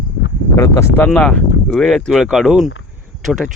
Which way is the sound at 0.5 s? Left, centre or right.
Left.